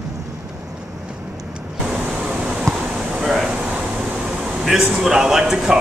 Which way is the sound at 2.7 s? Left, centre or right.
Centre.